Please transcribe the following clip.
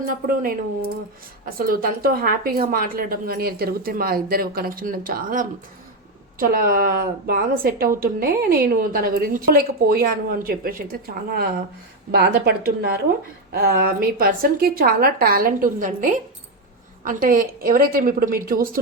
ఉన్నప్పుడు నేను అసలు తనతో హ్యాపీగా మాట్లాడడం కానీ అది జరిగితే మా ఇద్దరి కనెక్షన్ చాలా చాలా బాగా సెట్ అవుతుండే. నేను తన గురించి లేకపోయాను అని చెప్పేసి అయితే చాలా బాధపడుతున్నారు. మీ పర్సన్కి చాలా టాలెంట్ ఉందండి. అంటే ఎవరైతే ఇప్పుడు మీరు చూస్తున్నారు.